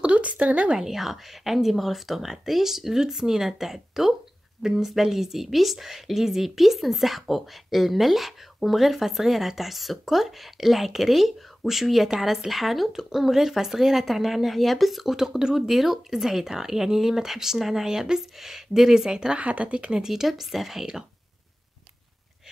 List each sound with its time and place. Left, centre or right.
0.2 s speech: right
0.7 s a woman's voice: centre
15.1 s speech: right
15.6 s speech: centre
17.8 s speech: right
19.3 s speech: right
20.0 s speech: centre